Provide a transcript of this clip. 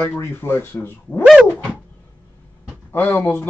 Reflexes. Woo! I almost